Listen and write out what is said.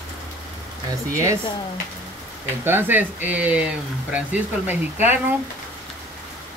Así es. Entonces, Francisco el Mexicano.